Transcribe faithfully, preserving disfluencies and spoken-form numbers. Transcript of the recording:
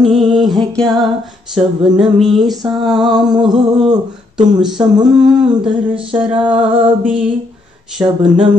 है क्या शबनमी शाम हो, तुम समुंदर शराबी। शबनम।